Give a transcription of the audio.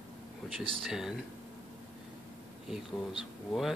which is 10, equals what?